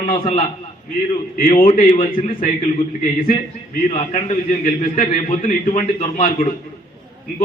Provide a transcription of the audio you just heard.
అవసరంలా. మీరు ఏ vote వేయవలసింది cycle గుర్తుకే వేసి మీరు అఖండ విజయం గెలిపిస్తే రేపొద్దున ఇటువంటి దుర్మార్గుడు ఇంకో.